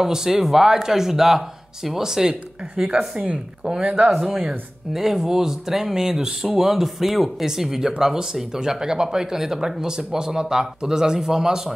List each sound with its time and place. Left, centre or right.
0.0 s speech: centre
4.1 s speech: centre